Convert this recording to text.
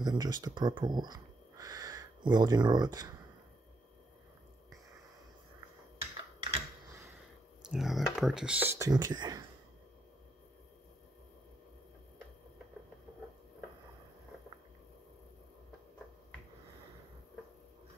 Than just a proper welding rod. Yeah, that part is stinky.